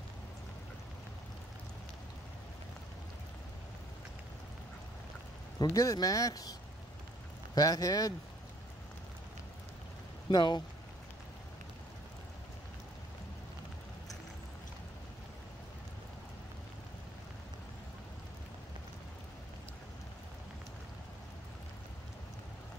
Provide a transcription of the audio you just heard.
Go get it, Max. Fathead. No.